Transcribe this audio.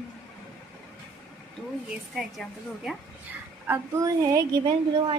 तो ये इसका एग्जाम्पल हो गया। अब है given below are.